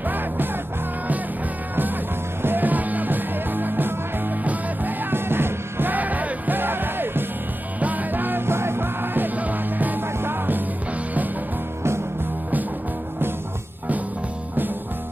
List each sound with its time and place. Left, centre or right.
2.4 s music: right